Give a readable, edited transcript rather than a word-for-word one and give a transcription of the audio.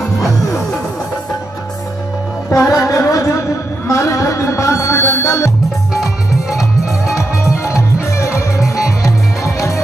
तोहरा के रोज मारे खातिर बांस के डंडा।